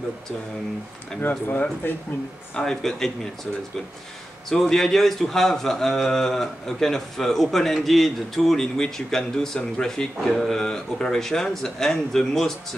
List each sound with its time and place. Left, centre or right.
1.3 s speech: left
2.5 s speech: centre
4.5 s a man's voice: centre